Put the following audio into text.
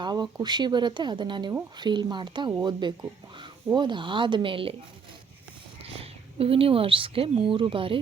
ಯಾವ ಖುಷಿ ಬರುತ್ತೆ ಅದನ್ನು ನೀವು ಫೀಲ್ ಮಾಡ್ತಾ ಓದಬೇಕು. ಓದಾದಮೇಲೆ ಯೂನಿವರ್ಸ್ಗೆ 3 ಬಾರಿ.